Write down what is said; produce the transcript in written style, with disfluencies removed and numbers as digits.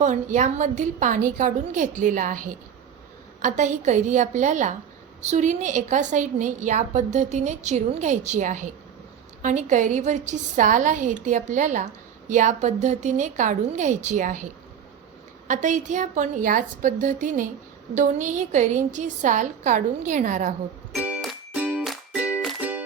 पण यामधील पाणी काढून घेतलेलं आहे. आता ही कैरी आपल्याला सुरीने एका साईडने या पद्धतीने चिरून घ्यायची आहे आणि कैरीवरची साल आहे ती आपल्याला या पद्धतीने काढून घ्यायची आहे. आता इथे आपण याच पद्धतीने दोन्हीही कैरींची साल काढून घेणार आहोत.